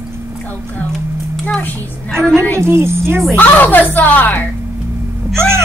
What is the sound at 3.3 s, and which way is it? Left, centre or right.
A woman's voice, left.